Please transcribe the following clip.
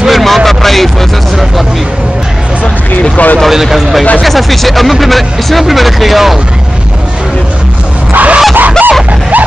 O meu irmão está para aí, foda-se, não sei se vai falar comigo. E qual está ali na casa de banho. Essa ficha é o meu primeiro. Isto é o meu primeiro arraial.